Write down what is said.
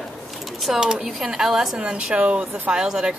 So you can ls and then show the files that are